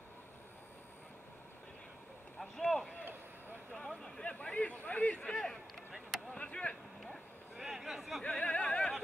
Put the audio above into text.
Ақжол! Борис, Борис!